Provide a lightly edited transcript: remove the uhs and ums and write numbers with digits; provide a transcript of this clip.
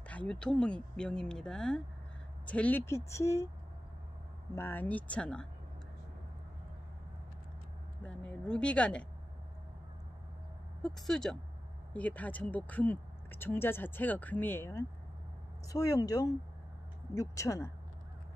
다 유통명입니다. 젤리피치 12,000원. 그 다음에 루비가넷, 흑수정, 이게 다 전부 금, 정자 자체가 금이에요. 소형종 6,000원.